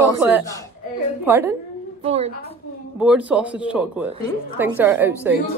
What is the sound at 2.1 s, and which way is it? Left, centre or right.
Speech, centre.